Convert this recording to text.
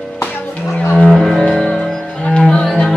(no speech)